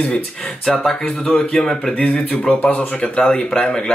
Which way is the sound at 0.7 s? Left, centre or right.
Centre.